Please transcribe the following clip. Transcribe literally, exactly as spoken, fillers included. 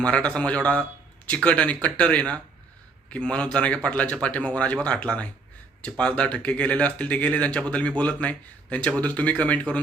मराठा समाज एवढा चिकट आणि कट्टर आहे ना की मनोज जरांगे पाटलांच्या पाठीमागून अजिबात हटला नाही. जे पाच दहा टक्के गेलेले असतील ते गेले, त्यांच्याबद्दल मी बोलत नाही. त्यांच्याबद्दल तुम्ही कमेंट करून.